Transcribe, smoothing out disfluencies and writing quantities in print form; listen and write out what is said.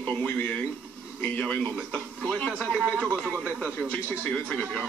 Muy bien y ya ven dónde está. ¿Tú estás satisfecho con su contestación? Sí, definitivamente.